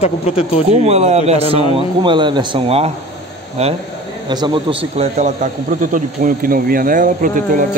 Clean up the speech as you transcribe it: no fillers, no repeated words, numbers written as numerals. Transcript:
Tá com protetor de Como ela é a versão A, né? Essa motocicleta ela tá com protetor de punho que não vinha nela, protetor lateral.